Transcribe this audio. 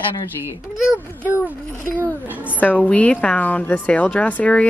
Energy. So we found the sale dress area.